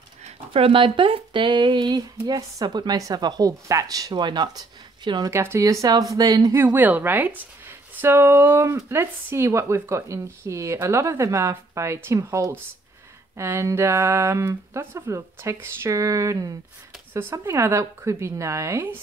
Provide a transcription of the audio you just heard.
For my birthday. Yes, I bought myself a whole batch. Why not? If you don't look after yourself, then who will, right? So let's see what we've got in here. A lot of them are by Tim Holtz, and lots of little texture, and so something like that could be nice.